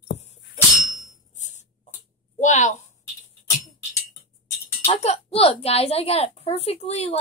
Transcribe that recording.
Wow. Look, guys, I got it perfectly.